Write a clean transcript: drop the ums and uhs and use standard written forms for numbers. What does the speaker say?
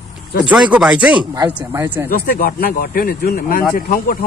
ज्वाइँको भाइ चाहिँ? भाइ चाहिँ। जस्तै घटना घट्यो नि, जुन मान्छे ठाउँको ठाउँ।